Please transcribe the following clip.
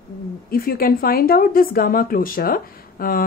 If you can find out this gamma closure,